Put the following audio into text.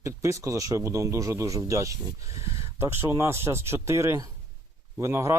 Підписку, за що я буду вам дуже-дуже вдячний. Так що у нас зараз 4 виногради.